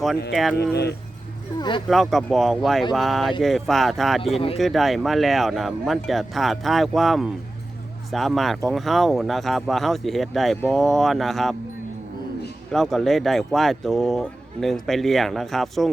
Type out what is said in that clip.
ขอนแก่น เราก็บอกไว้ว่าเย้ฟ้าท้าดินคือได้มาแล้วนะมันจะท้าทายความสามารถของเฮานะครับ ว่าเฮาสิเฮ็ดได้บ่นะครับ เราก็เลยได้ควายตัวหนึ่งไปเลี้ยงนะครับส่ง